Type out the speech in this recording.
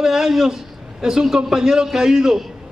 Años es un compañero caído.